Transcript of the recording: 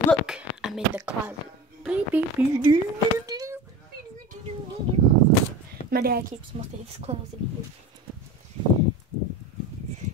Look, I'm in the closet. My dad keeps most of his clothes in here.